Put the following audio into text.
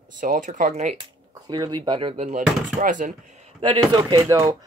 So Altercognite, clearly better than Legends Resin. That is okay, though.